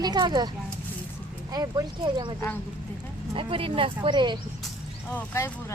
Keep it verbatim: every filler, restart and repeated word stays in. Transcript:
का ग? ए, बोल की ह्याच्यामध्ये. काय पोरींना पोरे. हो, काय.